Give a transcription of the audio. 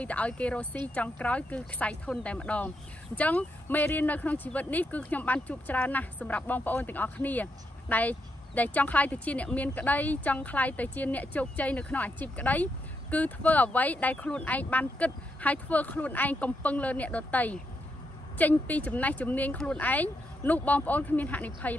ទៅឲ្យគេរកស៊ីចុងក្រោយគឺក្ស័យធនតែម្ដង។ អញ្ចឹងមេរៀននៅក្នុងជីវិតនេះគឺខ្ញុំបានជួបច្រើនណាស់សម្រាប់បងប្អូនទាំងអស់គ្នាដែលចង់ក្លាយទៅជាអ្នកមានក្តីចង់ក្លាយទៅជាអ្នកជោគជ័យនៅក្នុងអាជីពក្តីគឺធ្វើអ្វីដែលខ្លួនឯងបានគិតហើយធ្វើខ្លួនឯងកុំពឹងលើអ្នកដទៃចេញពីចំណេះជំនាញខ្លួនឯងនោះបងប្អូនគ្មានហានិភ័យ។